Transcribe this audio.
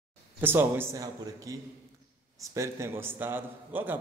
Pessoal, vou encerrar por aqui. Espero que tenha gostado. Vou